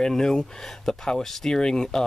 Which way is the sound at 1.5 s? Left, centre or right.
Left.